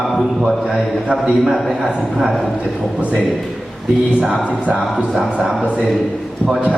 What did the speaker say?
พึงพอใจนะครับดีมากได้ 55.76% ดี 33.33% พอใช้